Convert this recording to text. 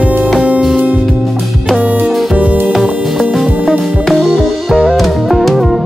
(no speech)